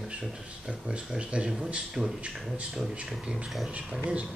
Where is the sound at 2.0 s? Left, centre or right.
Centre.